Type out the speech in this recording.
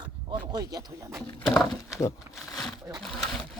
Onu koy get o yana. Yok. Koy, koy.